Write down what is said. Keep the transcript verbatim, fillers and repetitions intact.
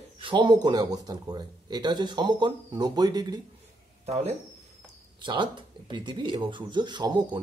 সমকোণে অবস্থান করে। এটা হচ্ছে সমকোণ নব্বই ডিগ্রি। তাহলে চাঁদ, পৃথিবী এবং সূর্য সমকোণে।